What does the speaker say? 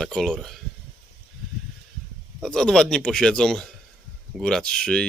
Na kolor. No co 2 dni posiedzą, góra 3.